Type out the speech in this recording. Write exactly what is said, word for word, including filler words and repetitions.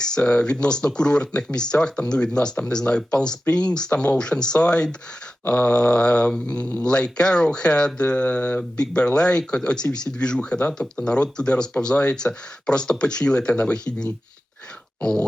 е, відносно курортних місцях, там, ну, від нас, там, не знаю, Palm Springs, там Oceanside, Lake Arrowhead, Big Bear Lake, оці всі двіжухи, да? Тобто народ туди розповзається просто почилити на вихідні. От.